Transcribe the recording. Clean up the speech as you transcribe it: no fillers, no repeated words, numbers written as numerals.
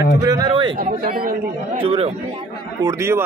चुप रहो ना रोए, चुप रहो, कूट दियो।